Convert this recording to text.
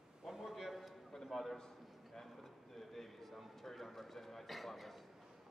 One more gift for the mothers and for the babies. I'm Terry Young, representing Knights of Columbus.